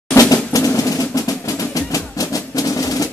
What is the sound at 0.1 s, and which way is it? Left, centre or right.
Drum roll, left.